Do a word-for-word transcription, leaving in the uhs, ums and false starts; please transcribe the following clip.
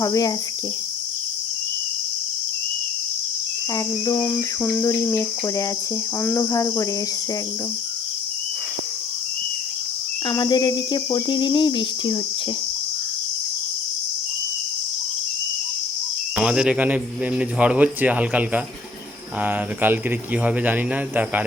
হবে আজকে। একদম সুন্দরী মেঘ করে আছে, অন্ধকার করে এসছে একদম। আমাদের এদিকে প্রতিদিনই বৃষ্টি হচ্ছে। আমাদের এখানে এমনি ঝড় হচ্ছে হালকা হালকা, আর কালকের কী হবে জানি না। তা।